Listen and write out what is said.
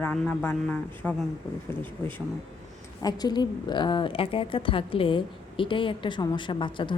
রান্না বান্না সব আমি করে ফেলি ওই সময়। অ্যাকচুয়ালি একা একা থাকলে এটাই একটা সমস্যা, বাচ্চা।